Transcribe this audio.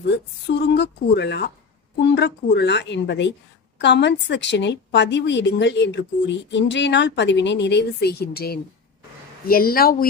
சுருங்க கூறலா குன்ற கூறலா என்பதை கமெண்ட் செக்ஷனில் பதிவு இடுங்கள் என்று கூறி இன்றைய நாள் பதிவினை நிறைவு செய்கின்றேன். எல்லா.